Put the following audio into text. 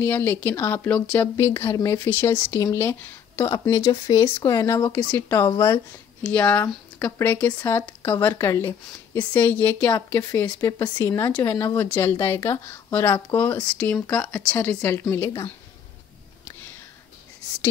लिया, लेकिन आप लोग जब भी घर में फेशियल स्टीम लें तो अपने जो फेस को है ना वो किसी टॉवल या कपड़े के साथ कवर कर लें। इससे ये कि आपके फेस पे पसीना जो है ना वो जल्द आएगा और आपको स्टीम का अच्छा रिज़ल्ट मिलेगा।